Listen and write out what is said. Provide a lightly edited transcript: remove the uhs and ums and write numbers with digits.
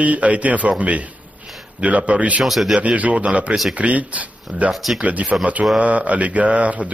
A été informé de la parution ces derniers jours dans la presse écrite d'articles diffamatoires à l'égard de